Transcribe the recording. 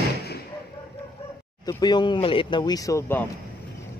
Ito po yung maliit na whistle bomb.